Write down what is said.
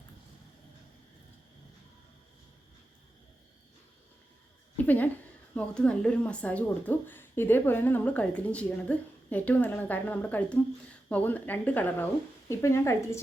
ഇപ്പം ഞാൻ മുഖത്ത് നല്ലൊരു മസാജ് കൊടുത്തു. ഇതേപോലെ തന്നെ നമ്മൾ കഴുത്തിലും ചെയ്യണത് ഏറ്റവും നല്ലതാണ്. കാരണം നമ്മുടെ കഴുത്തും മുഖവും രണ്ട് കളറാവും. ഇപ്പം ഞാൻ കഴുത്തിൽ